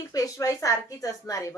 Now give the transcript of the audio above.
पेशवाई सारखीच असणार आहे.